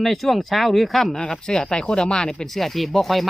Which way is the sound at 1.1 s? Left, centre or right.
Centre.